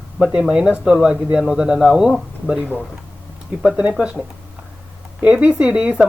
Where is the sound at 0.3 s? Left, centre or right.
Centre.